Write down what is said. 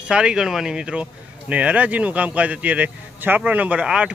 સારી ગણવાની મિત્રો. ને હરાજીનું કામકાજ અત્યારે છાપરા નંબર 8.